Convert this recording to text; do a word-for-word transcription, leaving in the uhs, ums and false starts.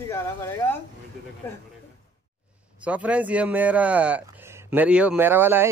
खाना पड़ेगा। So friends, ये मेरा मेरे ये मेरा वाला है।